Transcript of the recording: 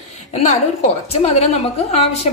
എന്നാലും ഒരു കുറച്ച് മധുരം നമുക്ക് ആവശ്യം.